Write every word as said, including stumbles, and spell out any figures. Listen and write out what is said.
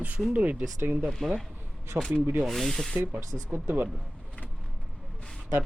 সুন্দর এই ড্রেসটা কিন্তু আপনারা shopping video online shop থেকে পারচেস করতে পারবেন। তারপর।